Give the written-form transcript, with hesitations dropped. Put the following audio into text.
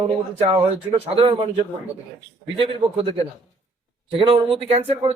অনুমতি চাওয়া হয়েছিল সাধারণ মানুষের পক্ষ থেকে, বিজেপির পক্ষ থেকে না। সেখানে অনুমতি ক্যান্সেল করে।